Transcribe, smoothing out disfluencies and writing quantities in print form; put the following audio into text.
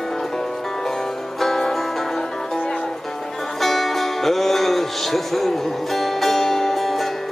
Σε θέλω.